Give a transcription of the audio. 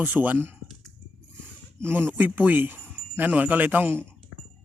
สวน มุนอุ้ยปุ้ยนะหนวดก็เลยต้อง